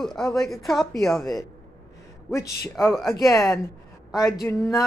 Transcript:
like a copy of it, which again, I do not.